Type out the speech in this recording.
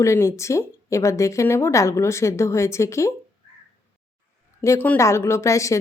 তুলে নিচ্ছি। এবার দেখে নেব ডালগুলো সেদ্ধ হয়েছে কি। দেখুন ডালগুলো প্রায় সেদ্ধ।